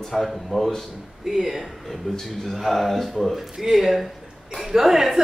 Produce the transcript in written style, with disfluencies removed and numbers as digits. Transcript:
Type of motion. Yeah. But you just high as fuck. Yeah. Go ahead.